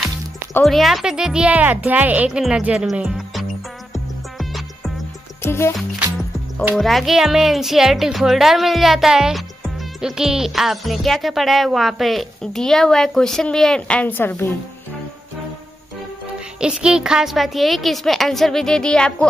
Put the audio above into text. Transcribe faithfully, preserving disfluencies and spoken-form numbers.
और यहाँ पे दे दिया है अध्याय एक नज़र में, ठीक है। और आगे हमें N C E R T folder मिल जाता है, क्योंकि आपने क्या क्या पढ़ा है वहाँ पे दिया हुआ है, क्वेश्चन भी है आंसर भी। इसकी खास बात यही कि इसमें आंसर भी दे दिया आपको।